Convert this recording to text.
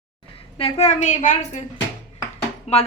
দেখো আমি এবার।